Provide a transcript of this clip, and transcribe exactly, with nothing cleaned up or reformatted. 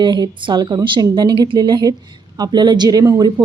आहेत, साल काढून शेंगदाणे घेतलेले आहेत. आपल्याला जिरे मोहरी.